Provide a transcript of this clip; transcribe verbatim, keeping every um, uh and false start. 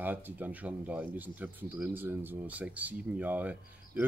Hat, die dann schon da in diesen Töpfen drin sind, so sechs, sieben Jahre.